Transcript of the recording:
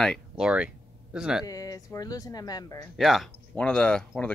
Night, Lori, isn't it? It is. We're losing a member. Yeah, one of the